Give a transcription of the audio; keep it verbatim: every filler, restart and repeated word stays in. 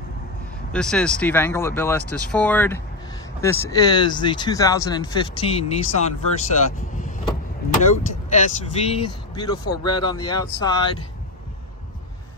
This is Steve Angle at Bill Estes Ford. This is the two thousand fifteen Nissan Versa Note S V. Beautiful red on the outside.